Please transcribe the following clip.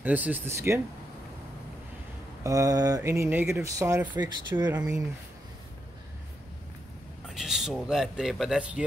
This is the skin. Any negative side effects to it? I mean, I just saw that there, but that's, yeah,